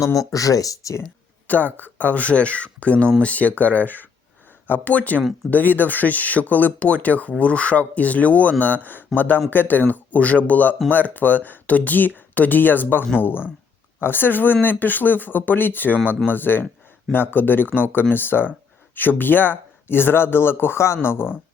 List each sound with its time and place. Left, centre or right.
0.0 s speech: left
1.5 s speech: left